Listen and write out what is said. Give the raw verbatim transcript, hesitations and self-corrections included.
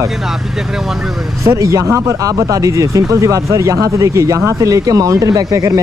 आप ही देख रहे हैं one way. Sir यहाँ पर आप बता दीजिए, सिंपल सी बात सर, यहाँ से देखिए, यहाँ से लेके माउंटेन बैकपैकर में।